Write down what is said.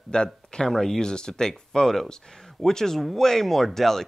that camera uses to take photos, which is way more delicate.